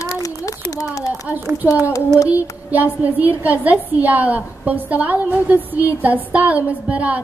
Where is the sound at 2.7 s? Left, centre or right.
Right.